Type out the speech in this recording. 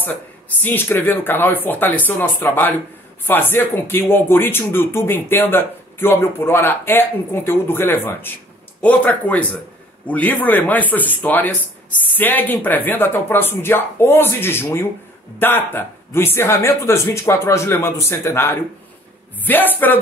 Se inscrever no canal e fortalecer o nosso trabalho, fazer com que o algoritmo do YouTube entenda que o A Mil por Hora é um conteúdo relevante. Outra coisa, o livro Le Mans e suas histórias segue em pré-venda até o próximo dia 11 de junho, data do encerramento das 24 horas de Le Mans do Centenário, véspera.